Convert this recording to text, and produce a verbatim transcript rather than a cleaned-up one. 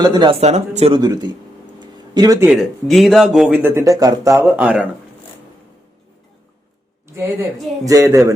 കൊല്ലത്തിന്റെ ആസ്ഥാനം ചെറുതുരുത്തി. ഇരുപത്തിയേഴ്, ഗീതാ ഗോവിന്ദത്തിന്റെ കർത്താവ് ആരാണ്? ജയദേവൻ. ജയദേവൻ.